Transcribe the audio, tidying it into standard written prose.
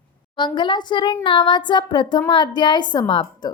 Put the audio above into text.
मंगलाचरण नावाचा प्रथम अध्याय समाप्त.